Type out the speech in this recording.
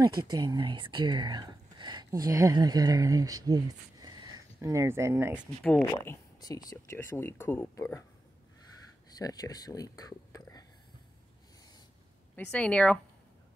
Look at that nice girl. Yeah, look at her. There she is. And there's that nice boy. She's such a sweet Cooper. Such a sweet Cooper. What you say, Nero?